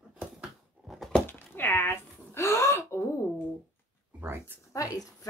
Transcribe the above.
Yes. Oh. Right. That is